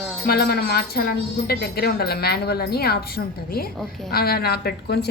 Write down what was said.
మళ్ళీ మనం మార్చాలనుకుంటే దగ్గరే ఉండాలి, మాన్యువల్ అని ఆప్షన్ ఉంటుంది. అలా నా పెట్టుకొని.